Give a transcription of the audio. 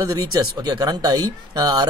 Reaches, okay, current I.